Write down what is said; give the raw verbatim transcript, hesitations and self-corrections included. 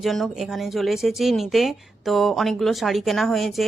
জন্য এখানে চলে এসেছি নিতে। তো অনেকগুলো শাড়ি কেনা হয়েছে।